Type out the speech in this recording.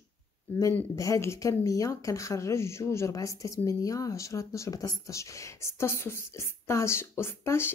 من بهاد الكمية كنخرج 2 4 6 8 10 12 14 16 16 و 16.